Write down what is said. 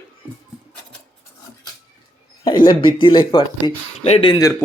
लय भीती लय वाटते, लय डेंजर.